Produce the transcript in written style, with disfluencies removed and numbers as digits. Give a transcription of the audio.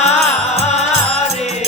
রে।